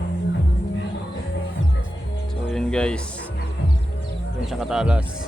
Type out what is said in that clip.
So yun guys. Yun siya katalas.